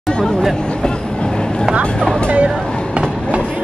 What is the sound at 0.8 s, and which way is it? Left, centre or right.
Train, left.